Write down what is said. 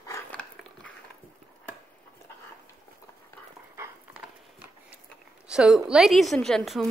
So, ladies and gentlemen,